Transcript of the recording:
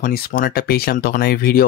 যখন স্পনারটা পেয়েছিলাম তখন আমি ভিডিও।